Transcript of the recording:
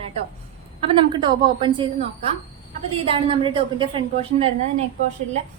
കേട്ടോ. അപ്പം നമുക്ക് ടോപ്പ് ഓപ്പൺ ചെയ്ത് നോക്കാം. അപ്പോൾ ഇതാണ് നമ്മുടെ ടോപ്പിന്റെ ഫ്രണ്ട് പോർഷൻ വരുന്നത്. നെക്ക് പോർഷനിൽ